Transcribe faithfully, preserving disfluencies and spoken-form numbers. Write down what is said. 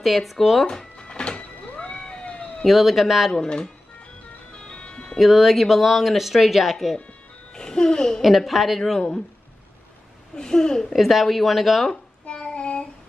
Day at school? You look like a mad woman. You look like you belong in a straitjacket. In a padded room. Is that where you want to go?